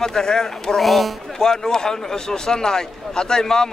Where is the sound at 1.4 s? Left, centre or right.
Left.